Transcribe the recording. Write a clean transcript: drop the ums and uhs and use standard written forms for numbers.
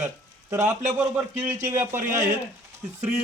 तर आपल्या बरोबर केळीचे व्यापारी आहेत श्री.